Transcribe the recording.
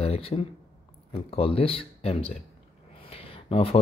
Direction and call this MZ. Now for